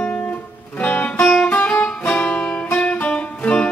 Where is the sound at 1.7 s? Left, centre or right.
Left.